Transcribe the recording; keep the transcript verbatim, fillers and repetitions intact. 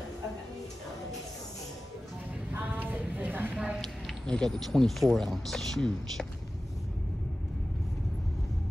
I got the twenty-four ounce, huge.